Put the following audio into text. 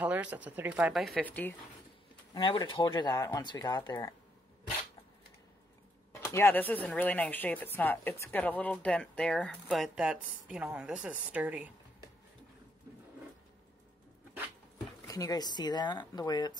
That's a 35 by 50. And I would have told you that once we got there. Yeah, this is in really nice shape. It's not, it's got a little dent there, but that's, you know, this is sturdy. Can you guys see that? The way it's